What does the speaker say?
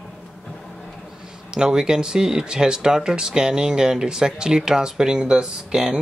Now we can see it has started scanning and it's actually transferring the scan.